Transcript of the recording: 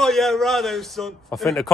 Oh yeah, righto, son. I think the